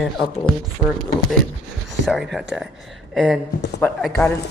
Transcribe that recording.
Upload for a little bit. Sorry about that. But I got an